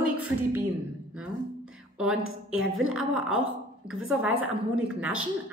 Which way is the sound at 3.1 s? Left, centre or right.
Centre.